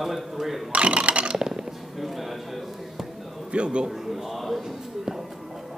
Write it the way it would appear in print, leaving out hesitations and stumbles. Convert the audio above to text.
I went 3-1. 2 matches. Field goal. Lost.